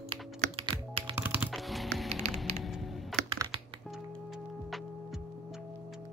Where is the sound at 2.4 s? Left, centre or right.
Centre.